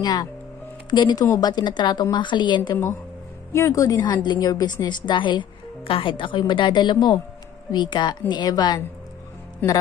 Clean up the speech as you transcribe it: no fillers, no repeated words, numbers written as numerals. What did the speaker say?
Nga. Ganito mo ba tinatrato ang mga kliyente mo? You're good in handling your business dahil kahit ako'y madadala mo, wika ni Evan.